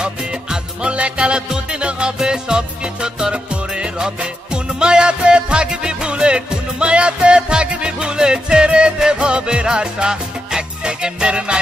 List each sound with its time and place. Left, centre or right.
0.0 s music: right
2.1 s music: right